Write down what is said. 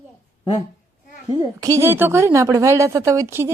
હે, ખીજાય? ખીજાય તો ખરી ને, આપણે વાયડા થતા હોય તો ખીજાય.